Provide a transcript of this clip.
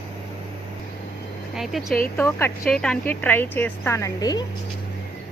అయితే చేయితో కట్ చేయటానికి ట్రై చేస్తానండి.